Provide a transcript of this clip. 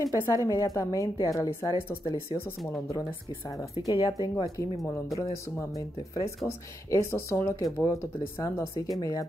Empezar inmediatamente a realizar estos deliciosos molondrones guisados. Así que ya tengo aquí mis molondrones sumamente frescos. Estos son los que voy utilizando, así que inmediatamente.